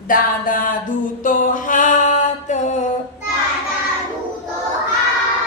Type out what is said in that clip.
दादा धुतो हात.